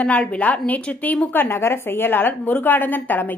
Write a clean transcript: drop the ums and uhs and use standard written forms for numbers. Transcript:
நாள் விழா நேற்று திமுக நகர செயலாளர் முருகானந்தன் தலைமையில்.